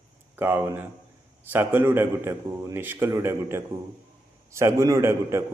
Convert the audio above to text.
కావున సకలుడగుటకు, నిష్కలుడగుటకు, సగుణుడగుటకు.